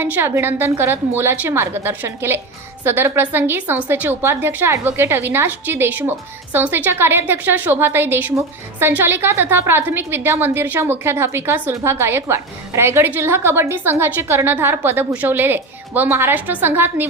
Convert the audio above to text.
यांचे अभिनंदन करत मोलाचे मार्गदर्शन केले. सदर प्रसंगी संस्थेचे उपाध्यक्ष ॲडव्होकेट अविनाशजी देशमुख, संस्थेच्या कार्याध्यक्ष शोभाताई देशमुख, संचालिका तथा प्राथमिक विद्या मंदिरच्या मुख्याध्यापिका सुलभा गायकवाड, रायगड जिल्हा कबड्डी संघाचे कर्णधार पद भूषवलेले व महाराष्ट्र संघात निवड.